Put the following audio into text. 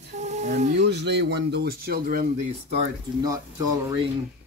And usually when those children, they start to not tolerating